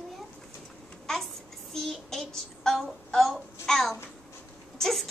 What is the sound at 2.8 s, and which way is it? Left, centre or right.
A woman's voice, centre.